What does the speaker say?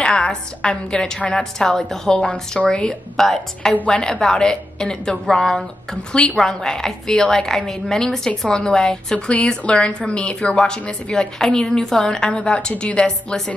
Asked, I'm gonna try not to tell like the whole long story, but I went about it in the wrong, complete wrong way. I feel like I made many mistakes along the way, so please learn from me. If you're watching this, if you're like, I need a new phone, I'm about to do this, listen.